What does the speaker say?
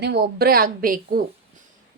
ನೀವು ಒಬ್ಬರೇ ಆಗಬೇಕು.